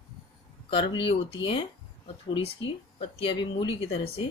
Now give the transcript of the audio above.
Curve लिए होती हैं और थोड़ी इसकी पत्तियां भी मूली की तरह से।